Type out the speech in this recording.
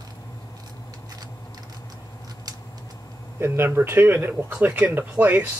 And number 2, and it will click into place.